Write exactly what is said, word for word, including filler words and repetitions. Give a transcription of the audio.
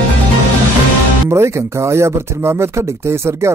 Maraykanka ayaa bartilmaameed ka dhigtay sargaal.